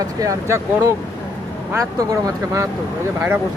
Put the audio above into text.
আজকে আর যা গরম, মারাত্মক গরম আজকে, মারাত্মক। ওই যে ভাইরা বসে।